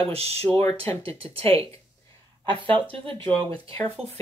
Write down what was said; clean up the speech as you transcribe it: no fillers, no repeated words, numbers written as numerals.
I was sure tempted to take. I felt through the drawer with careful